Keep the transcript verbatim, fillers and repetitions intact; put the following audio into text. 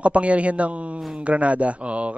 Kapangyarihan ng Granada. Oo.